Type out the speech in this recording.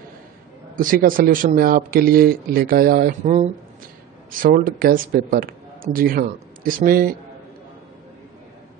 उसी का सलूशन मैं आपके लिए लेकर आया हूँ, sold gas paper. जी हाँ, इसमें।